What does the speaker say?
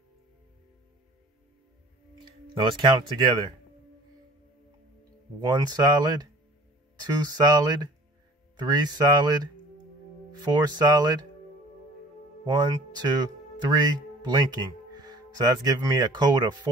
Now let's count it together. 1 solid, 2 solid, 3 solid, 4 solid, 1, 2, 3 blinking. So that's giving me a code of